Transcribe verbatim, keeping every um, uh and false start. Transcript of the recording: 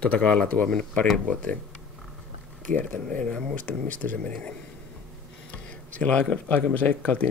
Tuota Kaalatua mennyt parin vuoteen kiertänyt, ei enää muista, mistä se meni. Niin siellä aika, aika me seikkailtiin.